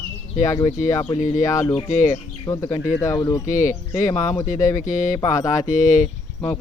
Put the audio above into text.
हे आगवेची आपलिया लोके स्वंत कंठीत अवलोके हे महामूर्ती दैविके पाहता ते. मग.